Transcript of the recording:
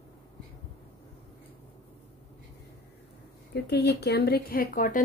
क्योंकि ये कैमरिक है, कॉटन।